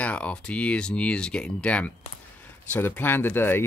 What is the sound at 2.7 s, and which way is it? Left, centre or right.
Speech, left.